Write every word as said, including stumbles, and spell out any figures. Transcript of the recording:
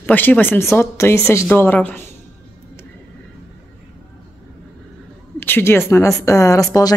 Почти восемьсот тысяч долларов. Чудесное расположение.